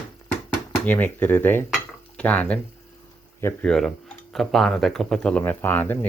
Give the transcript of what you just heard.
Yemekleri de kendim yapıyorum. Kapağını da kapatalım efendim.